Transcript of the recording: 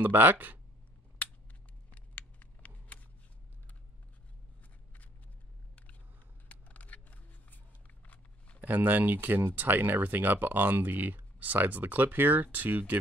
The back. And then you can tighten everything up on the sides of the clip here to give